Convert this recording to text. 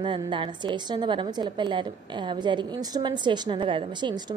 എന്താണ്? സ്റ്റേഷൻ എന്ന് പറയുമ്പോൾ ചിലപ്പോൾ എല്ലാവരും വിചാരിക്കും ഇൻസ്ട്രുമെൻറ്റ് സ്റ്റേഷൻ എന്ന് കരുതും. പക്ഷേ ഇൻസ്ട്രുമെൻറ്റ്